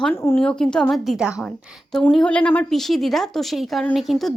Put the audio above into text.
হন, উনিও কিন্তু আমার দিদা হন। তো উনি হলেন আমার পিসি দিদা। তো সেই কারণে কিন্তু।